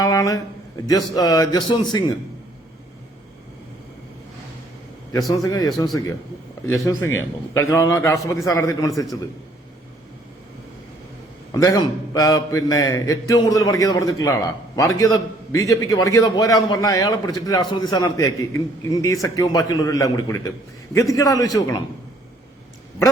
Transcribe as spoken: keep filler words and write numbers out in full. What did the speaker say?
ആളാണ് ജസ് ആ, ജസ്വന്ത് സിംഗ്. ജസ്വന്ത് സിംഗ്, യശ്വന്ത് സിംഗ്, യശ്വന്ത് സിംഗ് ആണെന്ന് തോന്നുന്നു. കഴിഞ്ഞ തവണ രാഷ്ട്രപതി സ്ഥാനാർത്ഥിയായിട്ട് മത്സരിച്ചത് അദ്ദേഹം. ആ, പിന്നെ ഏറ്റവും കൂടുതൽ വർഗീയത പറഞ്ഞിട്ടുള്ള ആളാ. വർഗീയത, ബി ജെ പിക്ക് വർഗീയത പോരാന്ന് പറഞ്ഞാൽ അയാളെ പിടിച്ചിട്ട് രാഷ്ട്രപതി സ്ഥാനാർത്ഥിയാക്കി. ഇൻ- ഇന്ത്യ സഖ്യവും ബാക്കിയുള്ളവരെല്ലാം കൂടി കൂടിയിട്ട്. ഗതികേട് ആലോചിച്ച് നോക്കണം. ഇവിടെ.